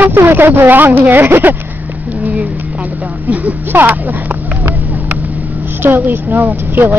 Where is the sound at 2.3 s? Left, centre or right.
Right.